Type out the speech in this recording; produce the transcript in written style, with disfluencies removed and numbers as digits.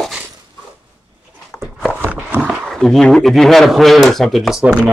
If you had a player or something, just let me know.